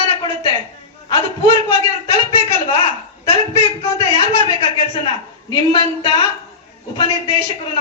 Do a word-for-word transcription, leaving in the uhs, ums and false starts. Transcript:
ಕೊಡುತ್ತೆ. ಅದು ಪೂರಕವಾಗಿ ಅವ್ರಿಗೆ ತಲುಪಬೇಕಲ್ವಾ? ತಲುಪಬೇಕು ಅಂತ ಯಾರು ಮಾಡ್ಬೇಕಾ ಕೆಲ್ಸನ? ನಿಮ್ಮಂತ ಉಪನಿರ್ದೇಶಕರು.